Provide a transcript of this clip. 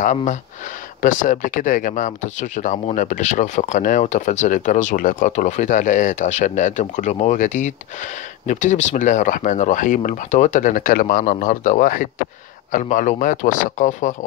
العامة. بس قبل كده يا جماعة ما تنسوش تدعمونا بالاشتراك في القناة وتفعيل زر الجرس واللايكات ولو في تعليقات عشان نقدم كل ما هو جديد. نبتدي بسم الله الرحمن الرحيم. المحتويات اللي هنتكلم عنها النهاردة: واحد، المعلومات والثقافة.